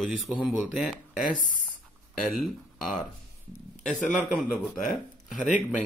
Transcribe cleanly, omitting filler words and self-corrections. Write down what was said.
जिसको हम बोलते हैं SLR। SLR का मतलब होता है हर एक बैंक।